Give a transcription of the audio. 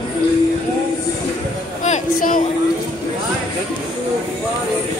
Alright, so.